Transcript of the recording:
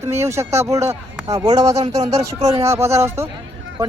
तुम्ही येऊ शकता बोर्डा बाजार मित्रांनो, दर शुक्रवारी हा बाजार असतो.